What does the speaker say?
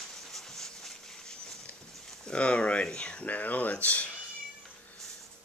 Alrighty, now let's